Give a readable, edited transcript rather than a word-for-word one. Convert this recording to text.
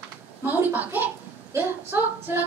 Mau dipakai? Ya, sok silakan.